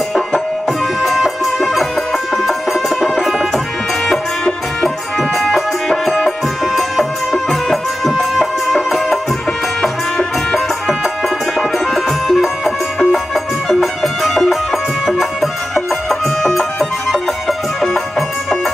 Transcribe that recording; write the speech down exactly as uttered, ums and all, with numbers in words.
(no speech)